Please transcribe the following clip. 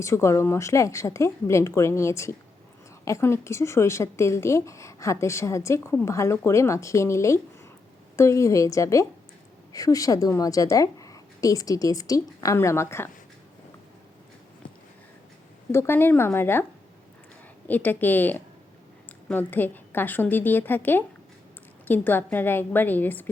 কিছু গরম মশলা একসাথে ব্লেন্ড করে নিয়েছি। এখন কিছু সরিষার তেল দিয়ে হাতের সাহায্যে খুব ভালো করে মাখিয়ে নিলেই তৈরি হয়ে যাবে সুস্বাদু মজাদার টেস্টি টেস্টি আমড়া মাখা। দোকানের মামারা এটাকে মধ্যে কাসুন্দি দিয়ে থাকে, কিন্তু আপনারা একবার এই রেসিপি।